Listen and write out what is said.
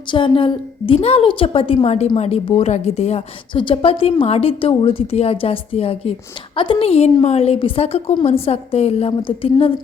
Channel. ದಿನಾಲೂ ಚಪಾತಿ ಮಾಡಿ ಮಾಡಿ ಬೋರ್ ಆಗಿದೆಯಾ? ಸೊ ಚಪಾತಿ ಮಾಡಿದ್ದು ಉಳಿದಿದೆಯಾ ಜಾಸ್ತಿಯಾಗಿ? ಅದನ್ನು ಏನು ಮಾಡಲಿ, ಬಿಸಾಕಕ್ಕೂ ಮನಸ್ಸಾಗ್ತಾ ಇಲ್ಲ ಮತ್ತು ತಿನ್ನೋದಕ್ಕೂ.